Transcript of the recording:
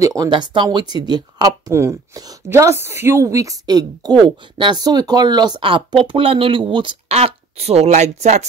Dey understand wetin dey happen. Just few weeks ago, na so we come lost our popular Nollywood actor like that.